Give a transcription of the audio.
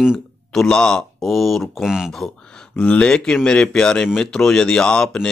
तुला और कुंभ। लेकिन मेरे प्यारे मित्रों, यदि आपने